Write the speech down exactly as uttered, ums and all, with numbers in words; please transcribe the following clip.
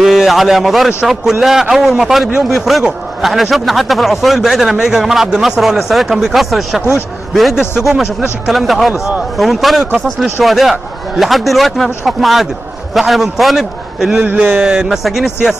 على مدار الشعوب كلها أول مطالب ليهم بيفرجوا. إحنا شفنا حتى في العصور البعيدة لما اجى جمال عبد الناصر ولا السادات كان بيكسر الشاكوش بيهد السجون، ما شفناش الكلام ده خالص. وبنطالب القصاص للشهداء، لحد دلوقتي ما فيش حكم عادل. فإحنا بنطالب المساجين السياسيين.